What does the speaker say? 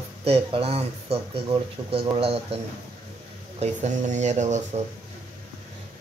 नमस्ते, प्रणाम, सबके गोड़ छू के गोड़ लागतानी। कइसन बानी जा रउआ सब?